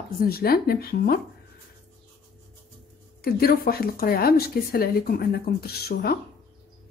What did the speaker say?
زنجلان اللي محمر، كديروا في واحد القريعه باش كيسهل عليكم انكم ترشوها.